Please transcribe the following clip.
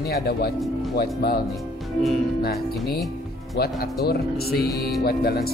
Ini ada white ball nih. Nah, ini buat atur si white balance.